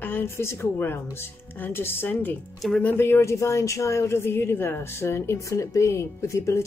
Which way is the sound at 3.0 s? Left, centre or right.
Left.